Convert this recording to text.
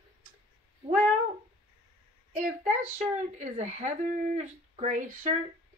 Well, if that shirt is a heather gray shirt,